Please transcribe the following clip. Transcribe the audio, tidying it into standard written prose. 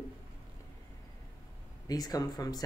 These come from